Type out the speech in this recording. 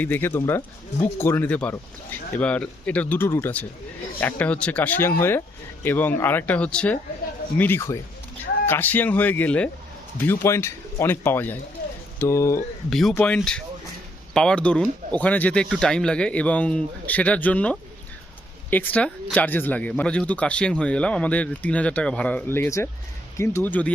দেখে তোমরা বুক করে নিতে পারো। এবার এটার দুটো রুট আছে, একটা হচ্ছে কার্শিয়াং হয়ে এবং আরেকটা হচ্ছে মিরিক হয়ে। কার্শিয়াং হয়ে গেলে ভিউ পয়েন্ট অনেক পাওয়া যায়, তো ভিউ পয়েন্ট পাওয়ার দরুন ওখানে যেতে একটু টাইম লাগে এবং সেটার জন্য এক্সট্রা চার্জেস লাগে। আমরা যেহেতু কার্শিয়াং হয়ে গেলাম, আমাদের 3000 টাকা ভাড়া লেগেছে। কিন্তু যদি